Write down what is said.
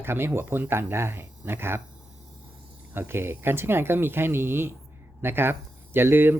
ทำให้หัวพ่นตันได้นะครับ โอเค การใช้งานก็มีแค่นี้ นะครับ อย่าลืม